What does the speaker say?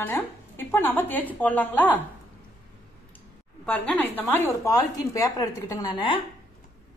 நான் இப்போ நம்ம தேய்ச்சி போடலாங்களா? பாருங்க, நான் இந்த மாதிரி ஒரு பாலித்தீன் பேப்பர் எடுத்துக்கிட்டேங்க. நான்.